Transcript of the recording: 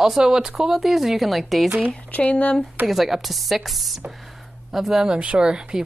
Also, what's cool about these is you can like daisy chain them. I think it's like up to 6 of them. I'm sure people